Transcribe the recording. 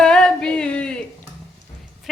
Baby.